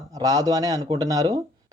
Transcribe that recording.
రాదు అని అనుకుంటున్నారు.